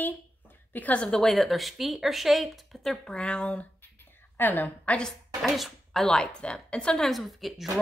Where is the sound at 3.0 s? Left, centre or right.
Centre.